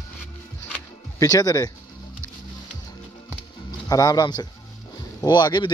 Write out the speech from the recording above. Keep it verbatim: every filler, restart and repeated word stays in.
पीछे तेरे, आराम आराम से। वो आगे भी।